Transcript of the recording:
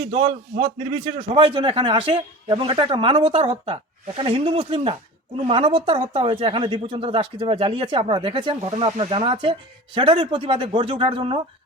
দল মত নির্বিশেষে সবাই যেন এখানে আসে এবং এটা একটা মানবতার হত্যা, এখানে হিন্দু মুসলিম না, কোনো মানবতার হত্যা হয়েছে। এখানে দীপুচন্দ্র দাসকে যেভাবে জ্বালিয়েছে আপনারা দেখেছেন, ঘটনা আপনার জানা আছে। সেটারই প্রতিবাদে গর্জে ওঠার জন্য।